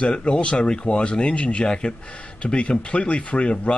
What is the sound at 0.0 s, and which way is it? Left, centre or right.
Speech, left.